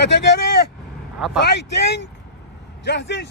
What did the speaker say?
Category عطا. Fighting. جاهزين؟